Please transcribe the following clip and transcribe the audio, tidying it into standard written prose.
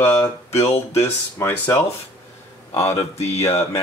Build this myself out of the